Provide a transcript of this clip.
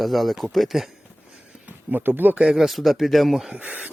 Казали купити. Мотоблока якраз сюди підемо.